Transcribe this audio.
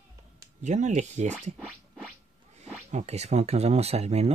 Yo no elegí este. Ok, supongo que nos vamos al menú.